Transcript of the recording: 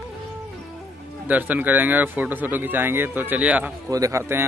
दर्शन करेंगे और फोटो शोटो खिंचाएंगे। तो चलिए आपको दिखाते हैं।